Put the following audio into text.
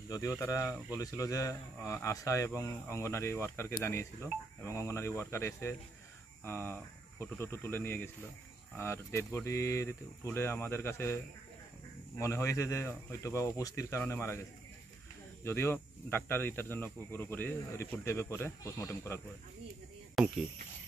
যদিও তারা বলেছিল যে আশা এবং অঙ্গনওয়াড়ি ওয়ার্কারকে জানিয়েছিল এবং অঙ্গনওয়াড়ি ওয়ার্কার এসে ফটো টটো তুলে নিয়ে গেছিলো। আর ডেড বডি তুলে আমাদের কাছে মনে হয়েছে যে হয়তো বা অপুষ্টির কারণে মারা গেছে। যদিও ডাক্তার এটার জন্য পুরোপুরি রিপোর্ট দেবে পরে, পোস্টমর্টম করার পরে। নাম কি?